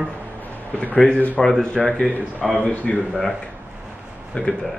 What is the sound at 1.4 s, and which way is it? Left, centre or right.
Speech, centre.